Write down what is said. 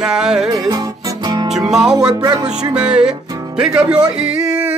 Night. Tomorrow at breakfast you may pick up your ears.